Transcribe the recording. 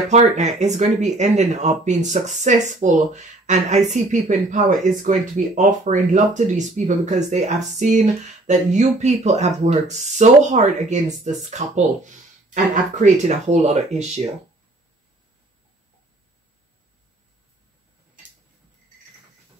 Partner is going to be ending up being successful, and I see people in power is going to be offering love to these people because they have seen that you people have worked so hard against this couple and have created a whole lot of issue.